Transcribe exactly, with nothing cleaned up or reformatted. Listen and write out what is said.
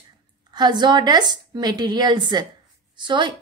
hazardous materials. So.